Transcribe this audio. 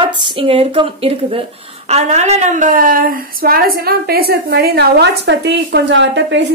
இங்க இருக்குது. அதனால நம்ம சுவாரஸ்யமா பேசுறதுக்கு முன்னாடி இந்த அவார்ட்ஸ் பத்தி கொஞ்சம் அவர்கிட்ட பேசி.